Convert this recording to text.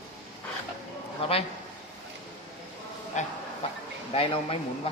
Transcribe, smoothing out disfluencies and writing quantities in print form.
ถอดไป ไป ไดเราไม่หมุนวะ